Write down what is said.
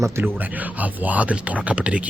ത്തിലൂടെ ആ വാതിൽ തുറക്കപ്പെട്ടിരിക്കുക.